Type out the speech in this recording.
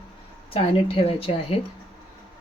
चाळणीत ठेवायचे आहेत.